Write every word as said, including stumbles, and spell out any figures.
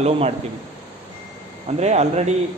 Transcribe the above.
Hello ಮಾಡ್ತೀವಿ. ಅಂದರೆ already.